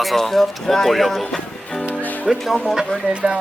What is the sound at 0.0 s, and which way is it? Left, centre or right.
A man's voice, centre.